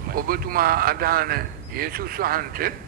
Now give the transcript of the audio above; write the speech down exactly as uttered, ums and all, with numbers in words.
ඔබතුමා අදහන යේසුස් වහන්සේ.